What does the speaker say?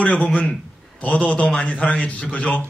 앨범은 더더더 많이 사랑해 주실 거죠?